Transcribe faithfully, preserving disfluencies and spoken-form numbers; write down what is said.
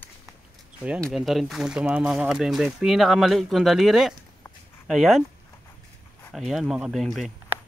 So yan, ganda rin po tumama mga kabengbeng. Pinakamaliit kong daliri. Ayan. Ayan mga kabengbeng.